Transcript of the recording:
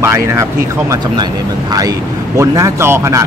ไบนะครับที่เข้ามาจำหน่ายในเมืองไทย บนหน้าจอขนาด